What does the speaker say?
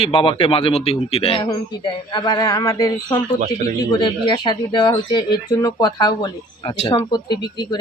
বাবাকে মাঝে মধ্যে হুমকি দেয়? হ্যাঁ, হুমকি দেয়। আবার আমাদের সম্পত্তি বিক্রি করে বিয়া শাদী দেওয়া হয়েছে, এর জন্য কথাও বলে। সম্পত্তি বিক্রি করে।